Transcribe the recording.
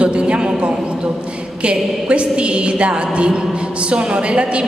Teniamo conto che questi dati sono relativi.